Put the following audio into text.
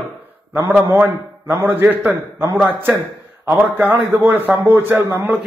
നമ്മുടെ മോൻ, നമ്മുടെ ജ്യേഷ്ഠൻ, നമ്മുടെ അച്ഛൻ, അവർക്കാണ് ഇതുപോലെ സംഭവിച്ചാൽ നമ്മൾക്ക്.